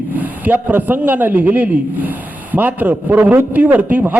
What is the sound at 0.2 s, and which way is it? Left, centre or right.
A man's voice, right.